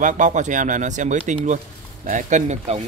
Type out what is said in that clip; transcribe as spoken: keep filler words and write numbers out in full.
Bác bóc vào cho em là nó sẽ mới tinh luôn. Đấy, cân được tổng.